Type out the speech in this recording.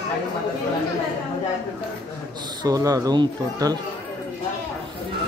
16 room total.